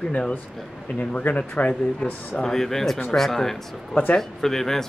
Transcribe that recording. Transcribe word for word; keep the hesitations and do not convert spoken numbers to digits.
Your nose, Yeah. and then we're gonna try the, this uh, For the advancement extractor. of science, of course. What's that? For the advancement.